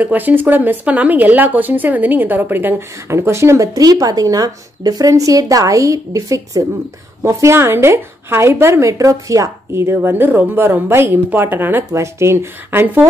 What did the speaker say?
Questions கூட miss பண்ணாம எல்லா கொஸ்டின்ஸையும் வந்து நீங்க தர பண்ணிக்காங்க. And question number 3 பாத்தீங்கன்னா differentiate the eye defects myopia and hypermetropia. இது வந்து ரொம்ப ரொம்ப இம்பார்ட்டன்டான கொஸ்டின். அண்ட்